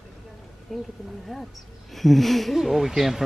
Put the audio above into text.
I think it's a new hat. So we came from.